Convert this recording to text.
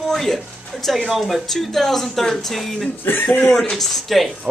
For you. They're taking home a 2013 Ford Escape.